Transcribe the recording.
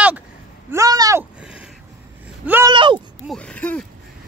Lulu! Lulu!